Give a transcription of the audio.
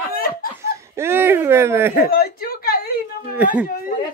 Híjole. Quedó chuca y no me baño.